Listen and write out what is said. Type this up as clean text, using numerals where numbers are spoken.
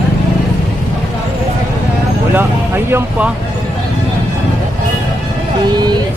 Wala. Ayun pa. Si.